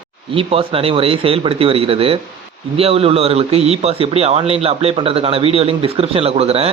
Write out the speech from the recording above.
E pass நடைமுறையை செயல்படுத்தி வருகிறது. இந்தியாவில் உள்ளவர்களுக்கு இ பாஸ் எப்படி ஆன்லைனில் அப்ளை பண்ணுறதுக்கான வீடியோ லிங்க் டிஸ்கிரிப்ஷனில் கொடுக்குறேன்.